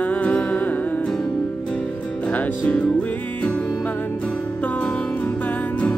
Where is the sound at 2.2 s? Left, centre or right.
Centre.